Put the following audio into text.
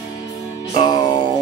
Oh.